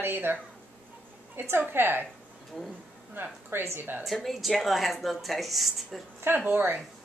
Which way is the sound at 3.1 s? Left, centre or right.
Right.